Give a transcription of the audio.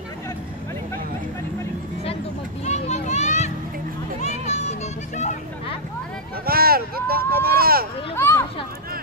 Saan dumabili ito? Ilocos yun. Ha? Tamar, kita Tamara. Ilocos na siya.